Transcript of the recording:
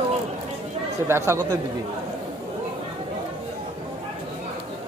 সে ব্যবসা করতে দিবি।